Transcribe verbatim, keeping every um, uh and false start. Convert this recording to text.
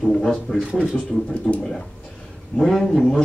У вас происходит, все, что вы придумали. Мы немножко